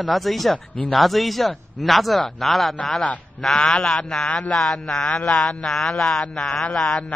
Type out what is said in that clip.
拿着一下，你拿着一下，你拿着了，拿了，拿了，拿了，拿了，拿了，拿了，拿了。